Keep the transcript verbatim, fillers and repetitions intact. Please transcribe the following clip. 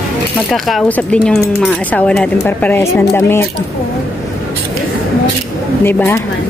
Magkakausap din yung mga asawa natin para parehas ng damit. Di ba?